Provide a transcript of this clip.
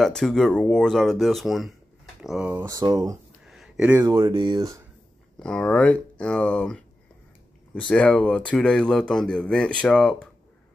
Got two good rewards out of this one. So it is what it is. All right. We still have 2 days left on the event shop.